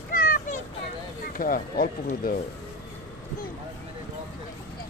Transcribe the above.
খা, অল্প করে দাও।